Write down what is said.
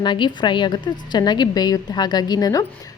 ಚೆನ್ನಾಗಿ ಫ್ರೈ ಆಗುತ್ತೆ, ಚೆನ್ನಾಗಿ ಬೇಯುತ್ತೆ. ಹಾಗಾಗಿ ನಾನು